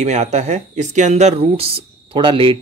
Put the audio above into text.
में आता है। इसके अंदर रूट्स थोड़ा लेट।